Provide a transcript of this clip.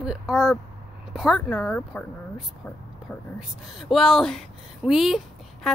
Our partners. Well, we have.